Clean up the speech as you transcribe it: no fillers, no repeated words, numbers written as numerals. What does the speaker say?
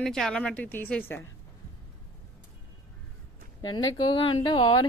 చాలా మట్టుకు తీసేసా. ఎండ ఎక్కువగా ఉంటే ఓవర్.